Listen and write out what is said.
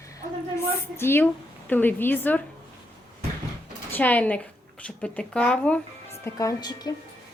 Стіл, телевізор, чайник, щоб пити каву, стаканчики.